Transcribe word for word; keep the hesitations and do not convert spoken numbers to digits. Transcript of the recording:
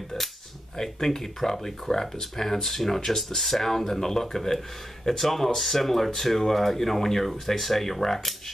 This. I think he'd probably crap his pants, you know, just the sound and the look of it. It's almost similar to, uh, you know, when you're, they say you're racking a